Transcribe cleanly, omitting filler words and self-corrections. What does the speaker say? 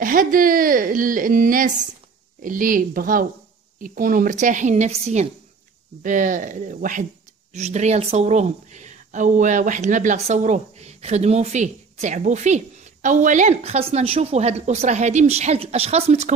هاد الناس اللي بغاو يكونوا مرتاحين نفسيا بواحد 2 ريال صوروهم أو واحد المبلغ صوروه، خدموا فيه، تعبوا فيه. اولا خاصنا نشوفوا هاد الأسرة هذه من شحال الأشخاص.